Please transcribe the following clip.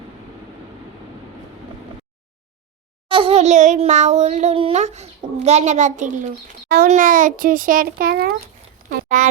అసలు మా ఊళ్ళో ఉన్న గణపతిలు అవునా, చూశారు కదా.